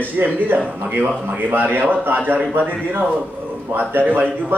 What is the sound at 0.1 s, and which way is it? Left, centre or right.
Speech, right.